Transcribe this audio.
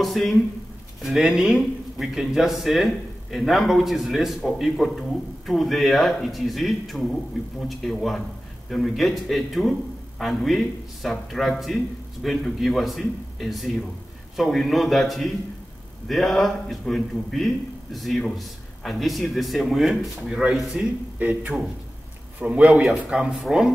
Learning, we can just say a number which is less or equal to 2 there, it is 2, we put a 1. Then we get a 2 and we subtract it, it's going to give us a 0. So we know that there is going to be zeros. And this is the same way we write a 2 from where we have come from.